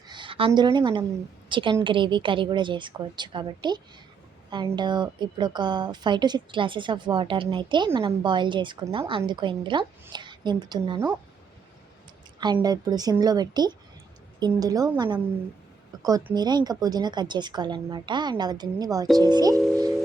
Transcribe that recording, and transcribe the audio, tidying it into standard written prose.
అందులోనే మనం chicken gravy curry కూడా చేసుకోవచ్చు కాబట్టి. అండ్ ఇప్పుడు ఒక 5 to 6 glasses of వాటర్ని అయితే మనం బాయిల్ చేసుకుందాం. అందుకు ఇందులో నింపుతున్నాను. అండ్ ఇప్పుడు సిమ్లో పెట్టి ఇందులో మనం కొత్తిమీర ఇంకా పుదీనా కట్ చేసుకోవాలన్నమాట. అండ్ అవన్నీ వాష్ చేసి.